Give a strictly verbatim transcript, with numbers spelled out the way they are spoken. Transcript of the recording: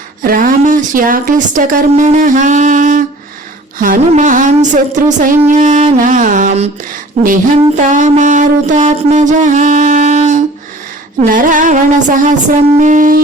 రామస్యాక్లిష్టకర్మణః హనుమాన్ శత్రుసైన్యానాం నిహంతా మారుతాత్మజః. నరావణ సహస్రం మే.